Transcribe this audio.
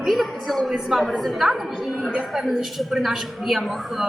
Поділились з вами результатами, і я впевнена, що при наших об'ємах.